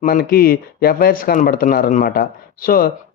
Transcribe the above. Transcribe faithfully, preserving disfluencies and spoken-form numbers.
మనకి FIRs కనబడుతున్నారనమాట. So.